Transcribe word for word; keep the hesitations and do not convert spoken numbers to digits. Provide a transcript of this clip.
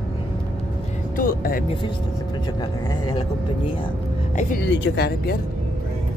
Tu, eh, mio figlio sta sempre a giocare, eh, alla compagnia. Hai finito di giocare, Pier?